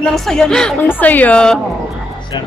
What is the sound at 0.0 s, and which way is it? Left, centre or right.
Speech, centre.